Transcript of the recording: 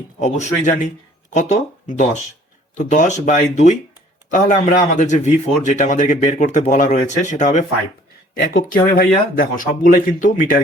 অবশ্যই জানি। কত? 10। তো 10 বাই 2, তাহলে আমরা আমাদের যে V4 যেটা আমাদেরকে বের করতে বলা রয়েছে সেটা হবে 5। একক কি হবে ভাইয়া? দেখো সবগুলাই কিন্তু মিটার।